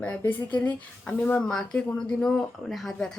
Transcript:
Basically আমি আমার মাকে কোনোদিনও মানে হাত ব্যথা।